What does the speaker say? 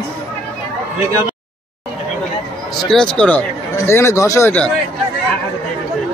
Scratch করো, এখানে ঘষো এটা।